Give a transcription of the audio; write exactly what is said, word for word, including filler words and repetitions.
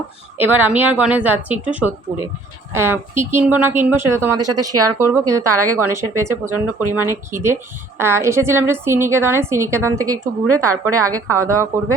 এবার আমি আর গণেশ যাচ্ছি একটু সোদপুরে। কী কিনবো না কিনবো সেটা তোমাদের সাথে শেয়ার করবো, কিন্তু তার আগে গণেশের পেয়েছে প্রচণ্ড পরিমাণে খিদে। এসেছিলাম একটু শ্রীনিকেতনে, শ্রীনিকেতন থেকে একটু ঘুরে তারপরে আগে খাওয়া দাওয়া করবে।